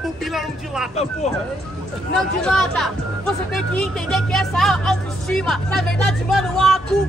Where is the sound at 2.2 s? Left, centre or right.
Centre.